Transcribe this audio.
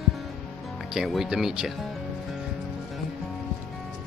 I can't wait to meet you.